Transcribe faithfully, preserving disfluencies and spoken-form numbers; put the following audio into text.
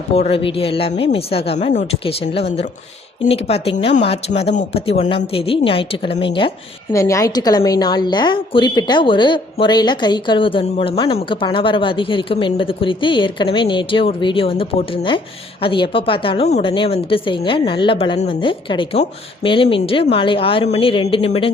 போடுற வீடியோ எல்லாமே மிஸ் ஆகாமல் நோட்டிஃபிகேஷனில் வந்துடும். இன்றைக்கி பார்த்திங்கன்னா மார்ச் மாதம் முப்பத்தி ஒன்றாம் தேதி ஞாயிற்றுக்கிழமைங்க. இந்த ஞாயிற்றுக்கிழமை நாளில் குறிப்பிட்ட ஒரு முறையில் கை கழுவுவதன் மூலமாக நமக்கு பணவரவு அதிகரிக்கும் என்பது குறித்து ஏற்கனவே நேற்றே ஒரு வீடியோ வந்து போட்டிருந்தேன். அது எப்போ பார்த்தாலும் உடனே வந்துட்டு செய்யுங்க, நல்ல பலன் வந்து கிடைக்கும். மேலும் இன்று மாலை ஆறு மணி ரெண்டு நிமிடம்.